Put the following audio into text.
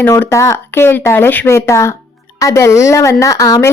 ನೋಡ್ತಾ ಕೇಳ್ತಾಳೆ ಶ್ವೇತಾ. ಅದೆಲ್ಲವನ್ನ ಆಮೇಲೆ.